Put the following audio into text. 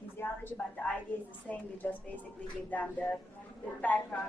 Physiology, but the idea is the same. We just basically give them the background.